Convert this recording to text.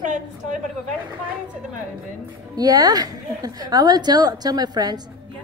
Friends, tell everybody we're very quiet at the moment. Yeah? I will tell my friends.